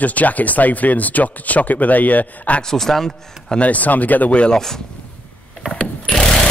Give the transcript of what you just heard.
Just jack it safely and chock it with a axle stand, and then it's time to get the wheel off.